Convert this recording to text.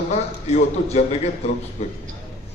ಇವತ್ತು ಜನರಿಗೆ ತಲುಪಿಸ್ಬೇಕು.